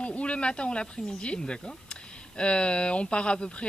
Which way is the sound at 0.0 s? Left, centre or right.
Left.